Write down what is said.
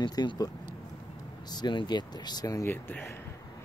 Anything, but it's gonna get there. It's gonna get there.